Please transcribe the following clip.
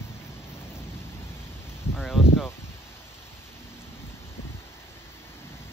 All right, let's go.